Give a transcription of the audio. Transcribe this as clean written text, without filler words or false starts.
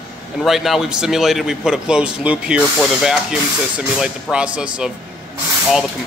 And right now we've put a closed loop here for the vacuum to simulate the process of all the